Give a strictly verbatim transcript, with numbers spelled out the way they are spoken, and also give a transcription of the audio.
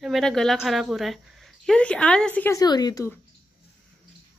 मेरा गला खराब हो रहा है यार, आज ऐसी कैसे हो रही है तू?